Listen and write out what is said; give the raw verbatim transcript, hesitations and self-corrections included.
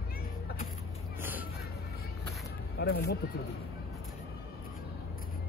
あれももっと強く。